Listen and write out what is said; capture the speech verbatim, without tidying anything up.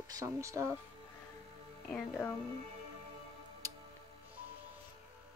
Some stuff, and um.